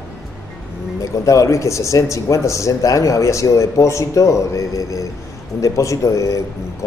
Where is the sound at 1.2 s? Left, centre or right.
Left.